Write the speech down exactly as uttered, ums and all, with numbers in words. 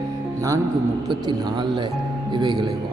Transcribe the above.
நான்கு முப்பத்தி நாலில் இவைகளை.